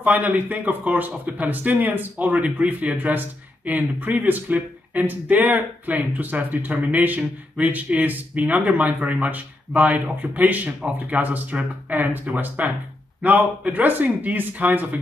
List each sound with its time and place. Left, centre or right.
0.0 s a man's voice: right